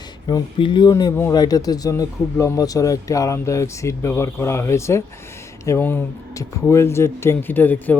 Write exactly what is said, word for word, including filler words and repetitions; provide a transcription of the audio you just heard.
এবং পিলিয়ন এবং রাইডারদের জন্য খুব লম্বা চড়া একটি আরামদায়ক সিট ব্যবহার করা হয়েছে। এবং ফুয়েল যে ট্যাঙ্কিটা দেখতে।